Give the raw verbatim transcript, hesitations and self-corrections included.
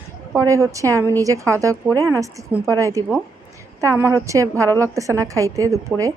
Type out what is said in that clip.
পরে হচ্ছে আমি নিজে খাওয়া দাওয়া করে আনাসকে ঘুম পাড়ায় দিব। তা আমার হচ্ছে ভালো লাগতেছে না খাইতে দুপুরে।